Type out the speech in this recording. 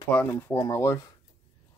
Platinum 4 of my life.